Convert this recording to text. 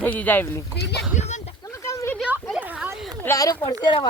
થઈ જાય એમની. એટલે અરે પડશે રે.